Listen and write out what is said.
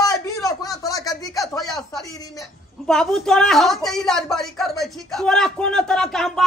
बीरो कोनो तरह के दिक्कत होया शरीर में। बाबू तोरा हम जे इलाज बारी करबै छी का। तोरा कोनो तरह के हम।